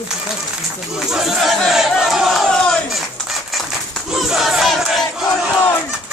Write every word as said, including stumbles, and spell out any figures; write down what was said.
Tuccio sempre con noi! Tuccio sempre con noi!